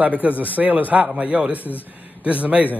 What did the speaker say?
Because the sale is hot. I'm like, yo, this is amazing.